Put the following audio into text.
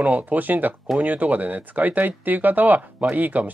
この投資信託購入とかでね、使いたいっていう方は、いいかも。